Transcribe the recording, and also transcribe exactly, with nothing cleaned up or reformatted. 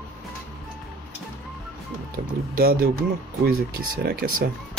Tá grudado em alguma coisa aqui. Será que essa...